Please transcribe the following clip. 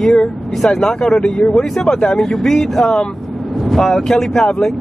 Year, besides knockout of the year, what do you say about that? I mean, you beat Kelly Pavlik.